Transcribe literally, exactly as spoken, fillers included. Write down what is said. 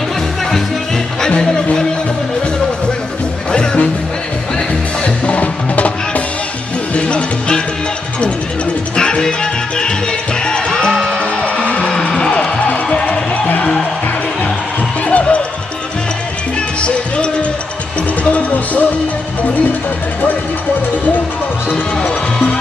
Esta canción, ¿eh? Ahí viene lo, ahí viene lo bueno, ahí viene lo bueno. Venga, venga, venga. ¡Arriba la América! Señores, no nos odien por ir del mejor equipo del mundo, chingado.